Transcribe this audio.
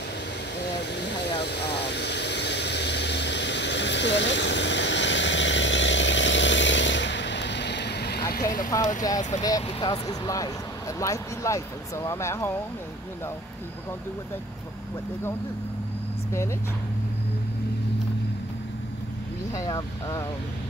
And we have some spinach. I can't apologize for that because it's life. Life be life. And so I'm at home, and people going to do what they going to do. Spinach. We have